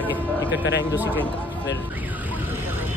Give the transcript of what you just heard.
Ticket कराएंगे दूसरी train का फिर।